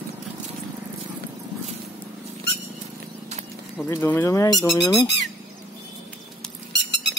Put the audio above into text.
ওকে জমি জমি আয়, জমি জমি।